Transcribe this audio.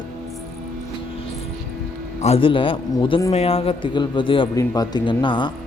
அதில் முதன்மையாக திகழ்வது அப்படின்னு பார்த்திங்கன்னா.